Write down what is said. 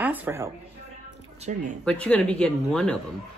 Ask for help. But you're going to be getting one of them.